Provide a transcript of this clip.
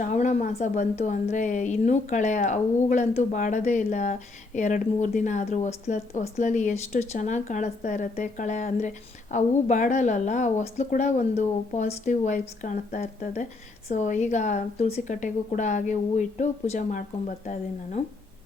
ಶ್ರಾವಣ ಮಾಸ ಬಂತು ಅಂದರೆ ಇನ್ನೂ ಕಳೆ, ಆ ಹೂಗಳಂತೂ ಬಾಡೋದೇ ಇಲ್ಲ. 2-3 ದಿನ ಆದರೂ ಹೊಸ್ಲಲ್ಲಿ ಎಷ್ಟು ಚೆನ್ನಾಗಿ ಕಾಣಿಸ್ತಾ ಇರುತ್ತೆ ಕಳೆ. ಅಂದರೆ ಆ ಹೂ ಬಾಡಲ್ಲಲ್ಲ, ಹೊಸ್ಲು ಕೂಡ ಒಂದು ಪಾಸಿಟಿವ್ ವೈಬ್ಸ್ ಕಾಣಿಸ್ತಾ ಇರ್ತದೆ. ಸೊ ಈಗ ತುಳಸಿ ಕಟ್ಟೆಗೂ ಕೂಡ ಹಾಗೆ ಹೂ ಇಟ್ಟು ಪೂಜೆ ಮಾಡ್ಕೊಂಬರ್ತಾ ಇದ್ದೀನಿ ನಾನು.